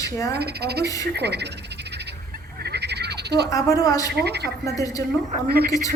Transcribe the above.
Share অবশ্যই করবেন। তো আবারও আসবো আপনাদের জন্য অন্য কিছু।